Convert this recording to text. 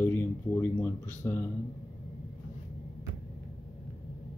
Sodium 41%.